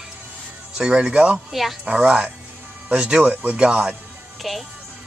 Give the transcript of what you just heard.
So you ready to go? Yeah. All right. Let's do it with God. Okay.